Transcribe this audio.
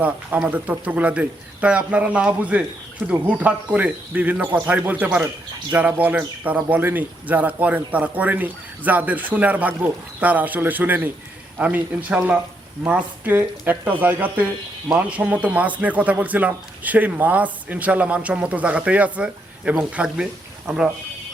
আমাদের তথ্যগুলো দেই। তাই আপনারা না বুঝে শুধু হুটহাট করে বিভিন্ন কথাই বলতে পারেন। যারা বলেন তারা বলেনি, যারা করেন তারা করেনি, যাদের শোনার ভাগ্য তারা আসলে শুনেনি। আমি ইনশাল্লাহ মাছকে একটা জায়গাতে মানসম্মত মাছ নিয়ে কথা বলছিলাম, সেই মাছ ইনশাল্লাহ মানসম্মত জায়গাতেই আছে এবং থাকবে। আমরা।